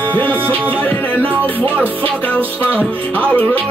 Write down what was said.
In the slums, I didn't know where the fuck I was from. I was.